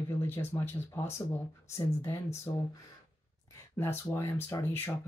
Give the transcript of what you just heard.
Village as much as possible since then. So that's why I'm starting Shopify.